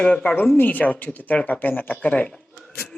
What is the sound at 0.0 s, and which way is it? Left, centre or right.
Speech, centre.